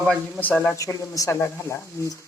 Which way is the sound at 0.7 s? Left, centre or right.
Left.